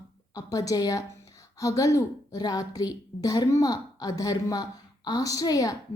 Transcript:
ಅಪಜಯ, ಹಗಲು ರಾತ್ರಿ, ಧರ್ಮ ಅಧರ್ಮ, ಆಶ್ರಯ.